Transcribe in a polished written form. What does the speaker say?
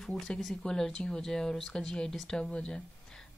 Food से किसी को एलर्जी हो जाए और उसका जीआई डिस्टर्ब हो जाए।